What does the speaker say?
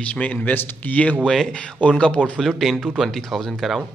में इन्वेस्ट किए हुए हैं और उनका पोर्टफोलियो 10,000 to 20,000 का अराउंड।